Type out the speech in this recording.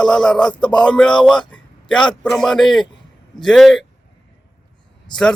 मालाला रास्त भाव मिळावा. त्याचप्रमाणे जे सर.